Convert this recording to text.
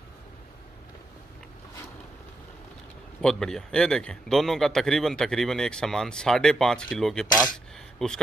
बहुत बढ़िया। ये देखें दोनों का तकरीबन तकरीबन एक समान 5.5 किलो के पास उसका।